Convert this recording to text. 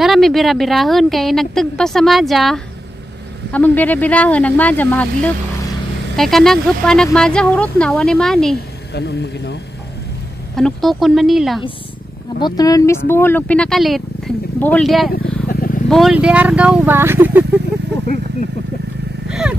Tara mi bira-birahon kay nagtugpa sa madya. Among bira-birahon nagmadya mahaglok. Kay kanaghup nagmadya hurot na wani mani. Kanon mo Ginoo. Panuktukon Manila. Abot nun Miss Bohol og pinakalit. Bohol di Argao ba?